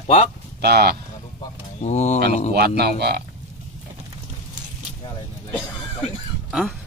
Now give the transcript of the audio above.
Pak. Tah. Oh, Anu kuatna, Pak. Ah.